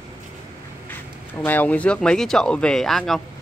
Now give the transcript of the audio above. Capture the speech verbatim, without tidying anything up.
Hôm nay ông ấy rước mấy cái chậu về ác không?